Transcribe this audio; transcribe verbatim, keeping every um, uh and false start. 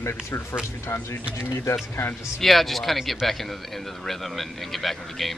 Maybe through the first few times, you, did you need that to kind of just Yeah, just kind of get back into the, into the rhythm and, and get back into the game.